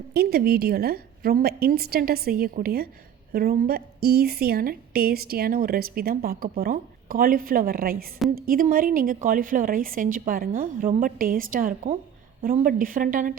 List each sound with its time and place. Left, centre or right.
0.1 s a woman's voice: right